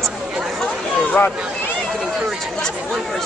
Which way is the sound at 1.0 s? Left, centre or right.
Left.